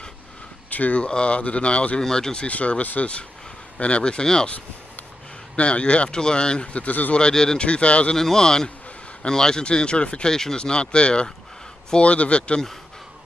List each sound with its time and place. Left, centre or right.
0.7 s speech: left
1.0 s speech: left
2.0 s speech: centre
2.4 s speech: left
3.8 s speech: left
5.6 s speech: left
6.0 s speech: centre
6.7 s speech: left
7.2 s speech: centre
8.2 s speech: centre
10.3 s speech: centre